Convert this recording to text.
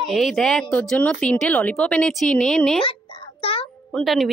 এই দেখ, তোর জন্য তিনটে ললিপপ এনেছি, নে নে। কোনটা নিবি?